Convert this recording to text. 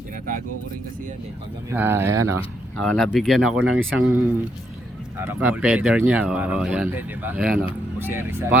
Tinatago ko rin kasi yan eh. Pag kami Ah, ayan oh. Ah, nabigyan ako ng isang Parang ballpen. feather niya. Oo, ayan. Parang ballpen, di ba? Ayan oh. Jose Rizal.